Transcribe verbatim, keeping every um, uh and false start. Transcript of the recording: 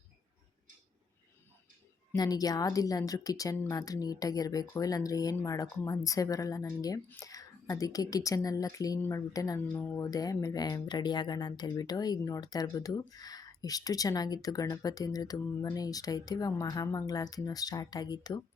ನನಗೆ ಯಾವುದಿಲ್ಲ ಅಂದರೂ ಕಿಚನ್ ಮಾತ್ರ ನೀಟಾಗಿರಬೇಕು, ಇಲ್ಲಾಂದರೆ ಏನು ಮಾಡೋಕ್ಕೂ ಮನಸ್ಸೇ ಬರೋಲ್ಲ ನನಗೆ. ಅದಕ್ಕೆ ಕಿಚನ್ನೆಲ್ಲ ಕ್ಲೀನ್ ಮಾಡಿಬಿಟ್ಟೆ ನಾನು ಹೋದೆ, ಆಮೇಲೆ ರೆಡಿ ಆಗೋಣ ಅಂತೇಳ್ಬಿಟ್ಟು. ಈಗ ನೋಡ್ತಾ ಇರ್ಬೋದು ಎಷ್ಟು ಚೆನ್ನಾಗಿತ್ತು ಗಣಪತಿ ಅಂದರೆ ತುಂಬಾ ಇಷ್ಟ ಆಯಿತು. ಇವಾಗ ಮಹಾಮಂಗಳಾರತಿನೂ ಸ್ಟಾರ್ಟ್ ಆಗಿತ್ತು.